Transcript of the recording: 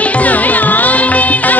Dayanidhi.